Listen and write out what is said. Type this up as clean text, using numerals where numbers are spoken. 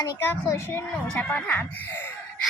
อันนี้ก็คือชื่อหนูชั้นป.3